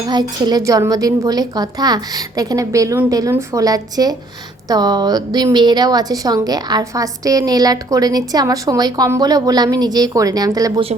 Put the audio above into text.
ভাই ছেলের জন্মদিন বলে কথা, তো এখানে বেলুন টেলুন ফোলাচ্ছে। তো দুই মেয়েরাও আছে সঙ্গে। আর ফার্স্টে নেল আর্ট করে নিচ্ছে, আমার সময় কম বলে বলে আমি নিজেই করে নিই, আমি তাহলে বসে।